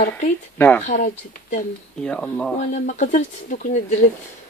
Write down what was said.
رقيت. نعم. خرج الدم. يا الله. وأنا ما قدرت دوك ندرث.